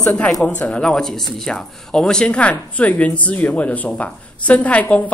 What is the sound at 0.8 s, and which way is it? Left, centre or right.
A woman's voice, centre.